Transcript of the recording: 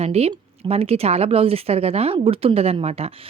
అండి. మనకి చాలా బ్లౌజులు ఇస్తారు కదా, గుర్తుండదనమాట.